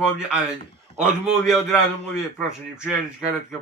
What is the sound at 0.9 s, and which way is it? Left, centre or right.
Speech, centre.